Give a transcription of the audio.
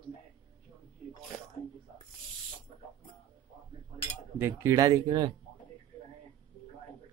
देख कीड़ा दिख रहा है।